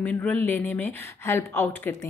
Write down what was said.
Mineral लेने में help out करते हैं।